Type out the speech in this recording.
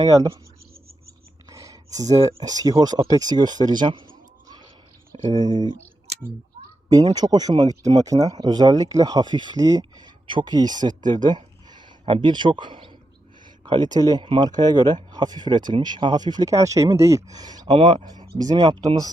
Geldim. Size Seahorse Apex'i göstereceğim. Benim çok hoşuma gitti makine. Özellikle hafifliği çok iyi hissettirdi. Yani birçok kaliteli markaya göre hafif üretilmiş. Ha, hafiflik her şey mi? Değil. Ama bizim yaptığımız